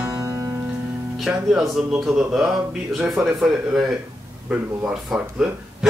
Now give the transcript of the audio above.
Kendi yazdığım notada da bir re fa re fa re bölümü var farklı.